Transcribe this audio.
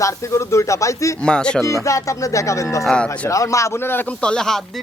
Jersey গরু দুইটা পাইছি। মাশাআল্লাহ। একই জাত আপনি দেখাবেন দর্শক ভাইদের। আমার মা বোনের এরকম তলে হাত দিয়ে।